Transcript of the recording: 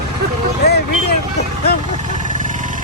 ஏய், வீடியோ.